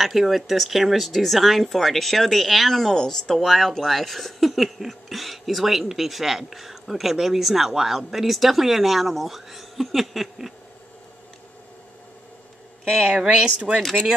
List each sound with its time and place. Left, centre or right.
0.0 s speech: centre
13.2 s speech: centre